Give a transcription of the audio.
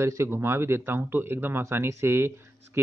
अगर इसे घुमा भी देता हूँ तो एकदम आसानी से।